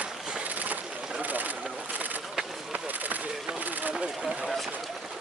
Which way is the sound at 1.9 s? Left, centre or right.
Right.